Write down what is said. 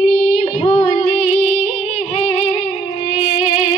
भोली है।